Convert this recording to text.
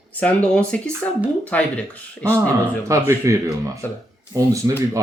Sen de 18 ise bu tiebreaker. Eşitliği bozuyor bunlar. Tiebreaker veriyor onlar. Tabii. Onun dışında bir